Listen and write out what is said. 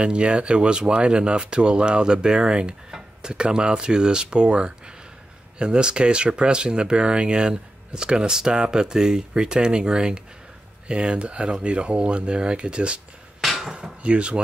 And yet it was wide enough to allow the bearing to come out through this bore. In this case, for pressing the bearing in, it's going to stop at the retaining ring, and I don't need a hole in there. I could just use one.